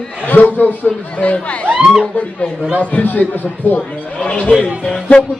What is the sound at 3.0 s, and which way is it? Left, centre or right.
Speech, left.